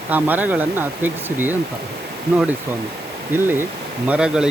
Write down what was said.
ಆ ಮರಗಳನ್ನು ತೆಗೆಸಿರಿ ಅಂತ. ನೋಡಿ ಸ್ವಾಮಿ, ಇಲ್ಲಿ ಮರಗಳಿಗೆ.